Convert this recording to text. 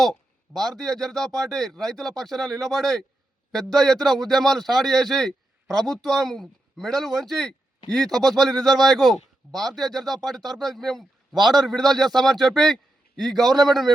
Bharatiya Janata party రైతుల పక్షాన నిలబడి పెద్ద ఎత్తున ఉద్యమాలు స్టార్ట్ చేసి ప్రభుత్వం మెడలు వంచి ఈ తపాస్పల్లి రిజర్వాయర్కు భారతీయ జనతా పార్టీ తరఫున మేము వాటర్ విడుదల చేస్తామని చెప్పి ఈ గవర్నమెంట్.